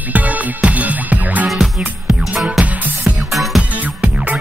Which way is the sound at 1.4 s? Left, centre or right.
Centre.